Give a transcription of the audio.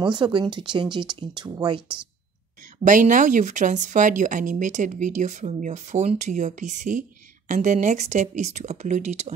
Also going to change it into white. By now, you've transferred your animated video from your phone to your PC, and the next step is to upload it on.